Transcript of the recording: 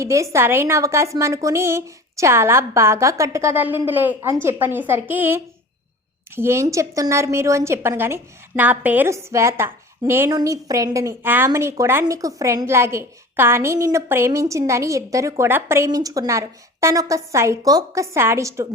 ఇదే సరైన అవకాశం అనుకుని చాలా బాగా కట్టుకదల్లిందిలే అని చెప్పనేసరికి, ఏం చెప్తున్నారు మీరు అని చెప్పాను. కానీ నా పేరు శ్వేత, నేను నీ ఫ్రెండ్ని, యామిని కూడా నీకు ఫ్రెండ్ లాగే, కానీ నిన్ను ప్రేమించిందని ఇద్దరు కూడా ప్రేమించుకున్నారు. తను ఒక సైకో, ఒక శాడిస్టు.